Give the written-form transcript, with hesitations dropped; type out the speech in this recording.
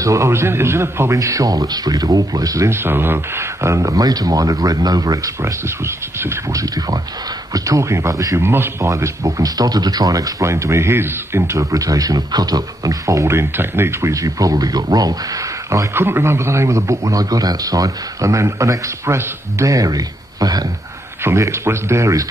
So I was in a pub in Charlotte Street, of all places, in Soho, and a mate of mine had read Nova Express, this was 64, 65, was talking about this, you must buy this book, and started to try and explain to me his interpretation of cut-up and fold-in techniques, which he probably got wrong. And I couldn't remember the name of the book when I got outside, and then an Express Dairy van from the Express Dairies.